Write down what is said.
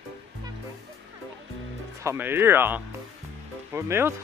草莓日啊，我没有草。